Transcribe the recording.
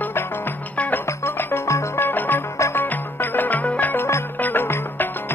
(no speech)